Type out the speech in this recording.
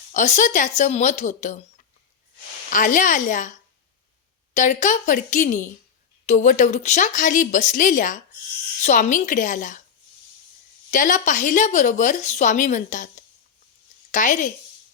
असं त्याचं मत होतं. आल्या आल्या तडकाफडकीनी तो वटवृक्षाखाली बसलेल्या स्वामींकडे आला. त्याला पाहिल्याबरोबर स्वामी म्हणतात, काय रे?